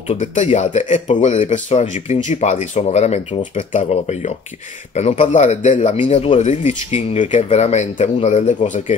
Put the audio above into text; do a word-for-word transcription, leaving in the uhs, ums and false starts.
Dettagliate, e poi quelle dei personaggi principali sono veramente uno spettacolo per gli occhi. Per non parlare della miniatura del Lich King, che è veramente una delle cose che